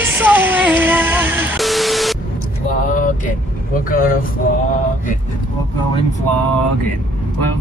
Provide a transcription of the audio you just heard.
Vlog it. We're gonna vlog it. We're going vlog it. We're